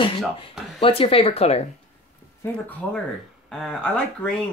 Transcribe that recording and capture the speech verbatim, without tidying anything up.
Shop. What's your favourite colour? Favorite color? Uh, I like green.